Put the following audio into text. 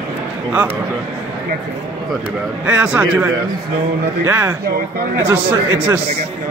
Oh. That's not too bad. Hey, that's not too bad. No, nothing. Yeah, it's a.